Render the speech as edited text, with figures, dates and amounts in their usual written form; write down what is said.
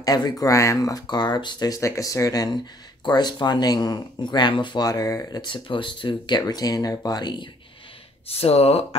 Every gram of carbs, there's like a certain corresponding gram of water that's supposed to get retained in our body. So